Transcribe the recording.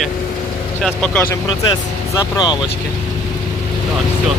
Зараз покажемо процес заправочки. Так, все.